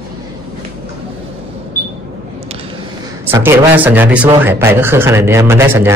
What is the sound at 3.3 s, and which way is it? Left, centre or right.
Speech, centre.